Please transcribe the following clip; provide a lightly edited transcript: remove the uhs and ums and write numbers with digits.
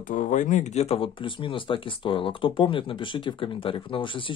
Войны где-то вот плюс-минус так и стоило. Кто помнит, напишите в комментариях, потому что